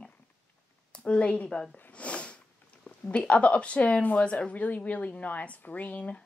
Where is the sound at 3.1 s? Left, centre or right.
Left.